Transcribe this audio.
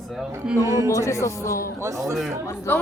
너무 멋있었어. 아, 오늘.